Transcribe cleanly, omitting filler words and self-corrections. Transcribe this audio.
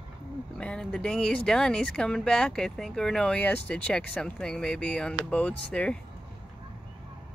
The man in the dinghy's done. He's coming back, I think. Or no, he has to check something maybe on the boats there.